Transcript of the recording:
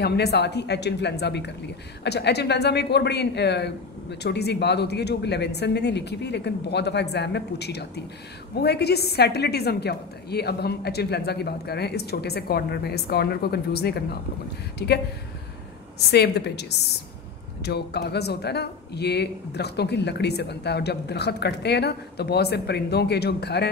हमने साथ ही H influenza भी कर लिया। अच्छा, एच इन्फ्लुएंजा में एक और बड़ी छोटी सी एक बात होती है जो लेविंसन में नहीं लिखी हुई लेकिन बहुत दफ़ा एग्जाम में पूछी जाती है, वो है कि जी सैटेलाइटिज्म क्या होता है। ये अब हम एच इन्फ्लुएंजा की बात कर रहे हैं इस छोटे से कॉर्नर में, इस कॉर्नर को कंफ्यूज नहीं करना आप लोगों ने, ठीक है। Save the pages, जो कागज़ होता है ना ये दरख्तों की लकड़ी से बनता है, और जब दरख्त कटते हैं ना तो बहुत से परिंदों के जो घर हैं।